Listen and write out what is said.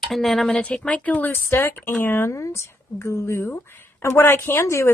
And then I'm going to take my glue stick and glue. And what I can do